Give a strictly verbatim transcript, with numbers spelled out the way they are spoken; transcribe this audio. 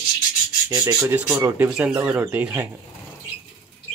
ये देखो, जिसको रोटी पसंद है वो रोटी खाएगा।